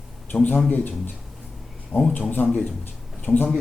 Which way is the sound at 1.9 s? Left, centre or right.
Left.